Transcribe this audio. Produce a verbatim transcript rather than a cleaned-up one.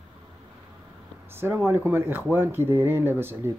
السلام عليكم الاخوان، كي دايرين؟ لاباس عليكم؟